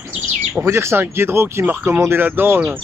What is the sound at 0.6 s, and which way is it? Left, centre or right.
Speech, right.